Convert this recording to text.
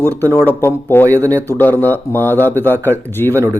സുഹൃത്തിനോടൊപ്പം പോയതിനെ തുടർന്ന് മാതാപിതാക്കൾ ജീവനൊടുക്കി.